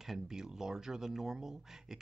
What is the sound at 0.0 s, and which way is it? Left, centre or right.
Speech, centre.